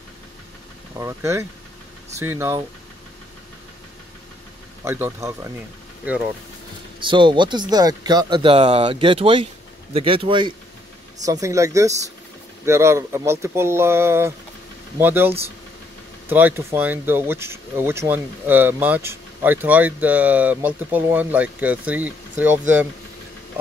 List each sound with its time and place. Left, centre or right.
0.9 s speech: centre
4.8 s speech: centre
7.0 s speech: right